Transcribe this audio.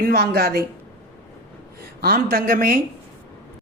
பின்வாங்காதே. ஆம் தங்கமே.